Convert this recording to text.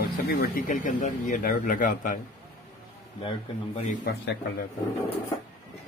सभी वर्टिकल के अंदर ये डायोड लगा होता है। डायोड का नंबर एक बार चेक कर लेता हूँ।